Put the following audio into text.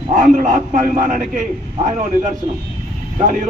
ఆంధ్రుల ఆత్మాభిమానానికి ఆయన నిదర్శనం. కానీ.